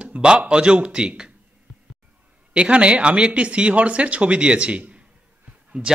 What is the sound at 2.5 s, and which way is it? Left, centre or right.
Speech, right.